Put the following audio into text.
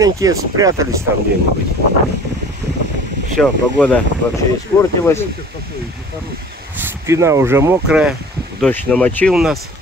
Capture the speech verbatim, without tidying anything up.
Маленькие спрятались там где-нибудь. Все, погода вообще испортилась. Спина уже мокрая. Дождь намочил нас.